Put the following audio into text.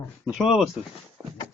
Ну що у вас тут?